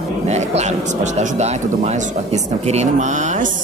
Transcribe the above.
Né? É claro, você pode até ajudar e tudo mais, aqueles que estão querendo, mas.